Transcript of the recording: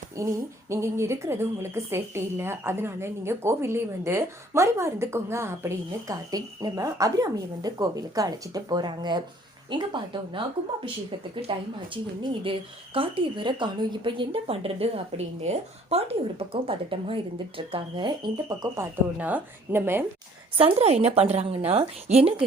இனி நீங்கள் இங்கே இருக்கிறது உங்களுக்கு சேஃப்டி இல்லை, அதனால நீங்கள் கோவிலே வந்து மறைவாக இருந்துக்கோங்க அப்படின்னு கார்த்திக் நம்ம அபிராமியை வந்து கோவிலுக்கு அழைச்சிட்டு போகிறாங்க. இங்கே பார்த்தோம்னா கும்பாபிஷேகத்துக்கு டைம் ஆச்சு, என்ன இது, கார்த்தியை வேற காணும், இப்போ என்ன பண்ணுறது அப்படின்னு பாட்டி ஒரு பக்கம் பதட்டமாக இருந்துட்டு இருக்காங்க. இந்த பக்கம் பார்த்தோம்னா நம்ம சந்திரா என்ன பண்ணுறாங்கன்னா, எனக்கு